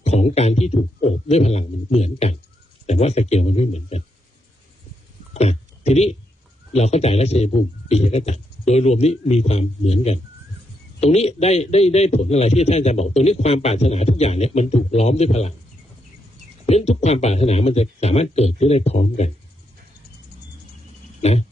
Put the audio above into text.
ของการที่ถูกโอบด้วยพลังมันเหมือนกัน แต่ว่าสเกลมันไม่เหมือนกัน ทีนี้ เราเข้าใจแล้วชัยภูมิปีจักรจันทร์โดยรวมนี้มีความเหมือนกัน ตรงนี้ได้ผลอะไรที่ท่านอาจารย์บอก ตรงนี้ความปรารถนาทุกอย่างเนี่ยมันถูกล้อมด้วยพลัง เพราะฉะนั้นทุกความปรารถนามันจะสามารถเกิดขึ้นได้พร้อมกัน นะ